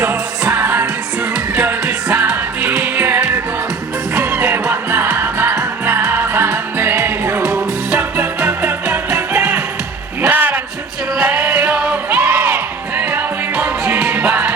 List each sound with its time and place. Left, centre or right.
0.0 s music: right
12.2 s music: right